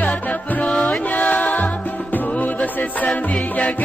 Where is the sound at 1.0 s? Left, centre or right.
Left.